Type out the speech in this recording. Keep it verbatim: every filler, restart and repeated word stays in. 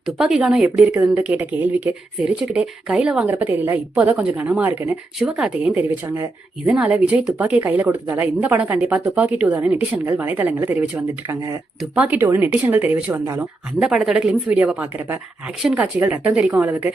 துப்பாக்கி கனம் எப்படி இருக்குதுன்னு கேட்ட கேள்விக்கு சிரிச்சுக்கிட்டே கையில வாங்குறப்ப தெரியல, இப்போதான் கொஞ்சம் கனமா இருக்குன்னு சிவகார்த்திகேயன் தெரிவிச்சாங்க. இதனால விஜய் துப்பாக்கியை கையில கொடுத்ததால இந்த படம் கண்டிப்பா துப்பாக்கி டூ தானே நெட்டிசன்கள் வலைதளங்களை தெரிவிச்சு வந்துட்டு இருக்காங்க. துப்பாக்கி டூன்னு நெட்டிசன்கள் தெரிவிச்சு வந்தாலும் அந்த படத்தோட கிளிம்ஸ் வீடியோவை பாக்குறப்ப ஆக்ஷன் காட்சிகள் ரத்தம் தெறிக்கும் அளவுக்கு.